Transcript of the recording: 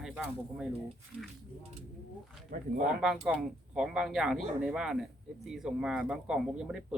ให้บ้างผมก็ไม่รู้ หมายถึงว่า ของบางกล่องของบางอย่างที่อยู่ในบ้านเนี่ย FC ส่งมาบางกล่องผมยังไม่ได้เปิด